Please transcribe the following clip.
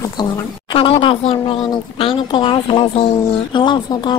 பச்சை நிறம். கடகராசி அன்பர்களே, இன்னைக்கு பயணத்துக்காக செலவு செய்வீங்க. நல்ல விஷயத்தை.